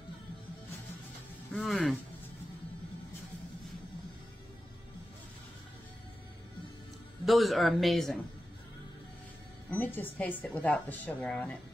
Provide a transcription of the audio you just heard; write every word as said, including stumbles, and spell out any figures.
Mmm. Those are amazing. Let me just taste it without the sugar on it.